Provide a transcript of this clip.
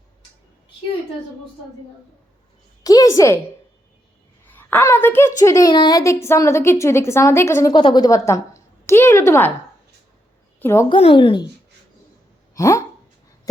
কি হইতেছে বুঝতেছি না। কি হয়েছে? আমরা তো কিচ্ছুই দেই না, হ্যাঁ দেখতেছি, আমরা তো কিচ্ছুই দেখতেছি, আমরা দেখতেছি নি কথা কইতে পারতাম। কি হইলো তোমার? কি অজ্ঞান হয়ে গেল নি? হ্যাঁ।